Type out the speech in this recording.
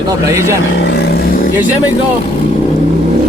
Dobra, jedziemy. Jedziemy do.